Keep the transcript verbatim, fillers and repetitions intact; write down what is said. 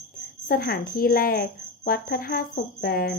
สถานที่แรก วัดพระธาตุสบแวน